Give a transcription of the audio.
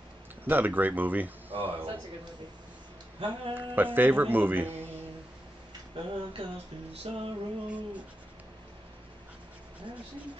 Not a great movie. Oh. Such a good movie. My favorite movie. Sorrow.